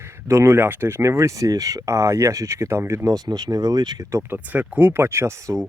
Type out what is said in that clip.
До нуля ж ти ж не висієш, а ящички там відносно ж невеличкі. Тобто це купа часу.